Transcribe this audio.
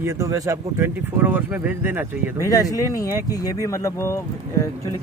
ये तो वैसे आपको 24 आवर्स में भेज देना चाहिए, तो भेजा इसलिए नहीं है कि ये भी मतलब वो एक्चुअली।